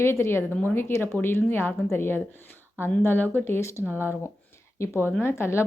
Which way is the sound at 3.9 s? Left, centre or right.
Right.